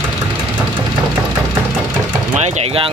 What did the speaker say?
Máy chạy gang.